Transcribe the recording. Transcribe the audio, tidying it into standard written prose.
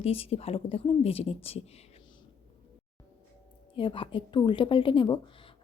দিয়েছি, দিয়ে ভালো করে দেখুন আমি ভেজে নিচ্ছি। এবার একটু উল্টে পাল্টে নেব।